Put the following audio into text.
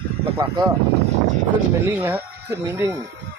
หลักๆก็ ขึ้น milling นะฮะขึ้น milling